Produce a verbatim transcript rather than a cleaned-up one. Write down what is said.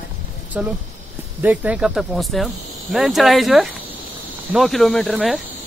चलो देखते हैं कब तक पहुंचते हैं हम। मेन चढ़ाई जो है नौ किलोमीटर में है।